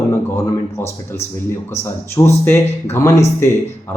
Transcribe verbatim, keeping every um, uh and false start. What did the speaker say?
ఉన్న government hospitals వెళ్ళి ఒకసారి చూస్తే, గమనిస్తే.